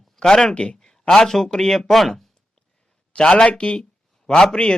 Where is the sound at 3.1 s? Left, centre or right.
Left.